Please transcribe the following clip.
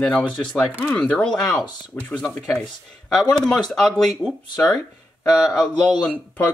Then I was just like, they're all owls, which was not the case. One of the most ugly, oops, sorry, Alolan